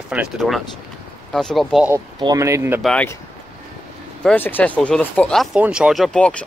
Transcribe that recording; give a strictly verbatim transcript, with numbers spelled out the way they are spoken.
Finished the donuts. I also got bottled lemonade in the bag. Very successful. So the that phone charger box.